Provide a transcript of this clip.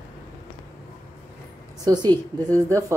So see, this is the